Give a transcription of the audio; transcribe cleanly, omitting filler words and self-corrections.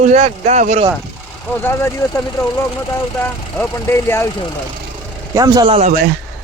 છે ગા ભરવા. બહુ ઝાઝા દિવસ મિત્રો વ્લોગ નતા આવતા, હવે પણ ડેઈલી આવશે ભાઈ. કેમ છે લાલાભાઈ?